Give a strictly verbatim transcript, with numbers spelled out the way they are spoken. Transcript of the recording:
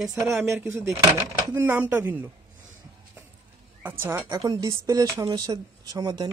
এছাড়া আমি আর কিছু দেখি না, শুধু নামটা ভিন্ন। আচ্ছা, এখন ডিসপ্লের সমস্যার সমাধান।